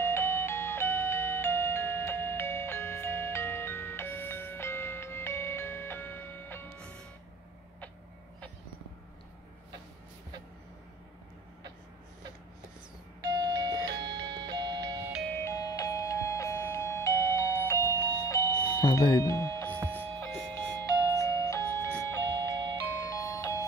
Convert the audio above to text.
好累的。